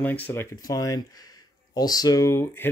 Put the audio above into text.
Links that I could find. Also, hit